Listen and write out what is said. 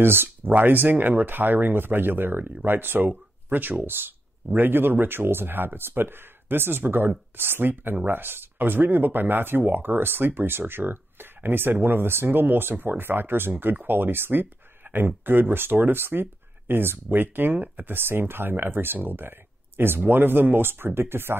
Is rising and retiring with regularity, right? So rituals, regular rituals and habits. But this is regard sleep and rest. I was reading a book by Matthew Walker, a sleep researcher, and he said one of the single most important factors in good quality sleep and good restorative sleep is waking at the same time every single day, is one of the most predictive factors.